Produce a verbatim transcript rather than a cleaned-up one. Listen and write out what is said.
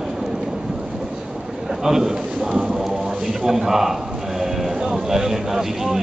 まずあの日本が、えー、この大変な時期に。